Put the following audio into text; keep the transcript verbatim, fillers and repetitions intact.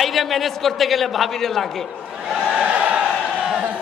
বাইরে ম্যানেজ করতে গেলে ভাবিরে লাগে।